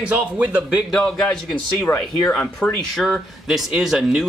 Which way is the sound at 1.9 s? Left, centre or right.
Left.